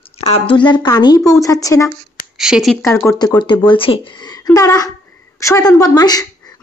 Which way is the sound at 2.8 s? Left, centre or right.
Centre.